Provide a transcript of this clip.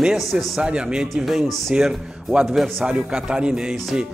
Necessariamente vencer o adversário catarinense.